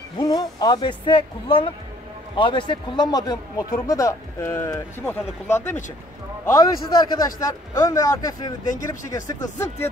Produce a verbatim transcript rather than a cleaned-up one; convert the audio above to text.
Bunu A B S kullanıp A B S kullanmadığım motorumda da e, iki motorda kullandığım için A B S'de arkadaşlar ön ve arka freni dengeli bir şekilde sıktı, zınk diye.